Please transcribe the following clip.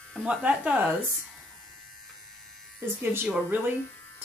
And what that does is gives you a really